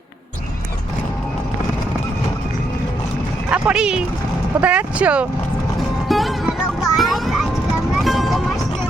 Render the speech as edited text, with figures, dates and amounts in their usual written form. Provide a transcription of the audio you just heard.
পরি, কোথায় যাচ্ছ? হ্যালো গাইস, আজকে আমরা ছোট মাসিদের।